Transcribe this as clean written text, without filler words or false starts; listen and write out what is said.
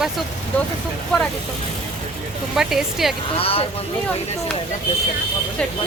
Dosa super ಆಗಿತ್ತು, ತುಂಬ tasty ಆಗಿತ್ತು. ಚಟ್ನಿ ಅಂತೂ ಚಟ್ನಿ.